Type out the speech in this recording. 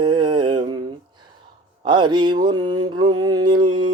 அறிவொன்றும்.